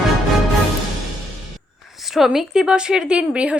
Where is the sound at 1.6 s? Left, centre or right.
Centre.